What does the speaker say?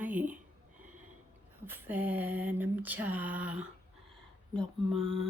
กาแฟน้ำชา ดอกไม้